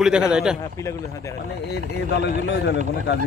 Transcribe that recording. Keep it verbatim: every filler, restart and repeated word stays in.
দেখা যায় এটা? হ্যাঁ, পিলাগুলো হ্যাঁ দেখা যায়। মানে এই এই দলগুলো ওই দলের কোনো কাজ।